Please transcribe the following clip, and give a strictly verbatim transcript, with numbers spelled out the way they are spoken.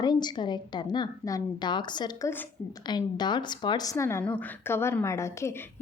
Orange ಕರೆಕ್ಟರ್ನ ನಾನು dark circles and dark ಸ್ಪಾಟ್ಸ್ನ ನಾನು cover ಮಾಡೋಕ್ಕೆ.